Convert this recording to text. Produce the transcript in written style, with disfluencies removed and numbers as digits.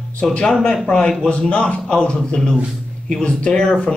So John MacBride was not out of the loop. He was there from